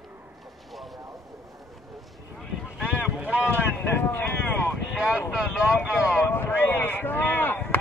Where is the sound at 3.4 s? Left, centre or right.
Left.